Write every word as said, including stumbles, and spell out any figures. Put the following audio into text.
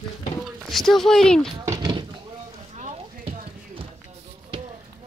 Still fighting.